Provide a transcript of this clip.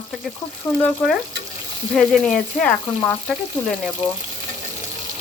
মাছটাকে খুব সুন্দর করে ভেজে নিয়েছে। এখন মাছটাকে তুলে নেব।